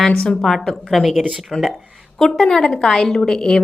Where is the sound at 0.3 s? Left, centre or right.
Centre.